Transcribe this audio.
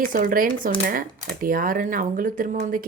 சொல்கிறேன்னு சொன்னேன். பட் யாருன்னு அவங்களும் திரும்ப வந்து.